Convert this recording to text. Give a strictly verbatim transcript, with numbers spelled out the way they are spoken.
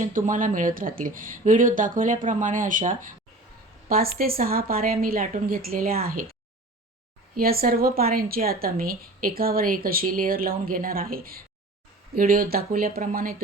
तुम्हाला मिळत राहतील. व्हिडिओ दाखवल्याप्रमाणे अशा पाच ते सहा पाऱ्या मी लाटून घेतलेल्या आहेत. या सर्व पाऱ्यांची आता मी एकावर एक अशी लेअर लावून घेणार आहे. व्हिडिओ दाखवल्याप्रमाणे.